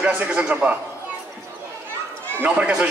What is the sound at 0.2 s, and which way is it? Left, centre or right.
Speech, right.